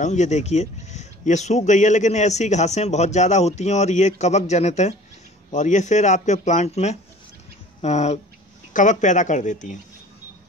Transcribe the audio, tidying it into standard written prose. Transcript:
ये देखिए, ये सूख गई है, लेकिन ऐसी घासें बहुत ज़्यादा होती हैं और ये कवक जनित है और ये फिर आपके प्लांट में कवक पैदा कर देती हैं।